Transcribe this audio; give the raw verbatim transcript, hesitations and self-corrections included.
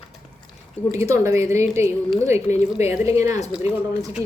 ഈ കുട്ടിക്ക് തൊണ്ടവേദനയായിട്ടേ ഒന്നും കഴിക്കണേ. ഇനിയിപ്പോൾ ഭേദമില്ലെങ്കിൽ ഞാൻ ആശുപത്രി കൊണ്ടുപോകണം വെച്ചിട്ട്.